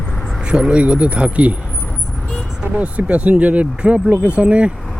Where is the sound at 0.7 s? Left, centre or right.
Right.